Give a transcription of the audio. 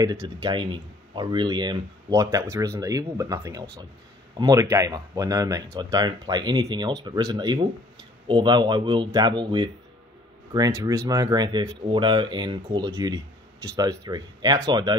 To the gaming. I really am like that with Resident Evil, but nothing else. I'm not a gamer by no means. I don't play anything else but Resident Evil, although I will dabble with Gran Turismo, Grand Theft Auto, and Call of Duty. Just those three. Outside those